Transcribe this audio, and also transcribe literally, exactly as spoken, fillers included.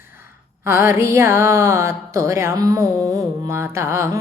അറിയാത്തൊരമ്മൂമ്മ.